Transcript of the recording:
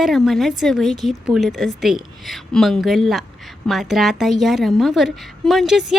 रमाला जवळ घेत बोलत असते मंगलला. मात्र आता या रमावर म्हणजेच या.